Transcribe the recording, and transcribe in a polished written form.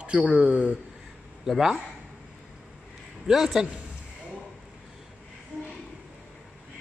Sur le... Là-bas. Viens, Stan.